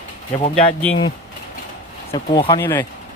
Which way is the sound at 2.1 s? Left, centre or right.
Centre.